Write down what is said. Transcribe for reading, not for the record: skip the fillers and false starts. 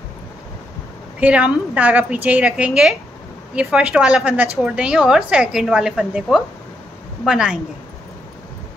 फिर हम धागा पीछे ही रखेंगे, ये फर्स्ट वाला फंदा छोड़ देंगे और सेकंड वाले फंदे को बनाएंगे।